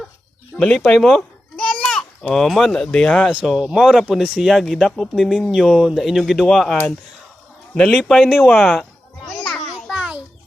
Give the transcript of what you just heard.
Malipay mo? Dili. Oh man, diha. So, mao ra po ni siya gidakop ni ninyo na inyong giduwaan. Nalipay ni wa. Wala. Lipay.